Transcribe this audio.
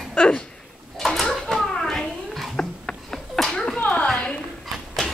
You're fine. You're fine.